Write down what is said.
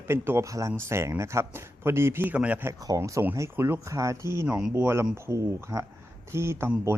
เป็นตัวพลังแสงนะครับ พอดีพี่กำลังจะแพ็คของส่งให้คุณลูกค้าที่หนองบัวลำพูครับที่ตำบล